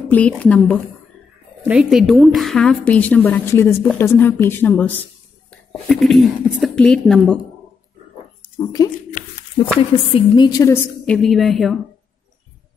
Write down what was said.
Plate number, right? They don't have page number. Actually, this book doesn't have page numbers. It's the plate number. Okay, looks like his signature is everywhere here.